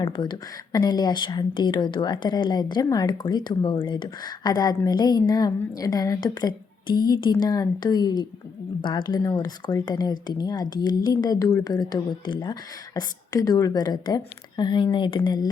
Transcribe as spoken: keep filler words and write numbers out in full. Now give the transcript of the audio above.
ಮಾಡ್ಬೋದು. ಮನೇಲಿ ಅಶಾಂತಿ ಇರೋದು ಆ ಥರ ಎಲ್ಲ ಇದ್ದರೆ ಮಾಡ್ಕೊಳ್ಳಿ, ತುಂಬ ಒಳ್ಳೆಯದು. ಅದಾದಮೇಲೆ ಇನ್ನು ನಾನಂತೂ ಪ್ರತಿದಿನ ಅಂತೂ ಈ ಬಾಗಿಲನ್ನ ಒರೆಸ್ಕೊಳ್ತಾನೆ ಇರ್ತೀನಿ. ಅದು ಎಲ್ಲಿಂದ ಧೂಳು ಬರುತ್ತೋ ಗೊತ್ತಿಲ್ಲ, ಅಷ್ಟು ಧೂಳು ಬರುತ್ತೆ. ಇನ್ನು ಇದನ್ನೆಲ್ಲ.